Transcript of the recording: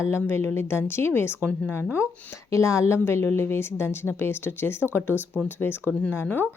అల్లం వెల్లుల్లి దంచి వేసుకుంటున్నాను. ఇలా అల్లం వెల్లుల్లి వేసి దంచిన పేస్ట్ వచ్చేసి ఒక 2 స్పూన్స్ వేసుకుంటున్నాను.